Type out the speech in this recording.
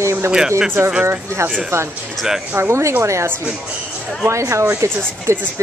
And then when the game's over, you have some fun. Exactly. All right, one more thing I want to ask you. Ryan Howard gets us.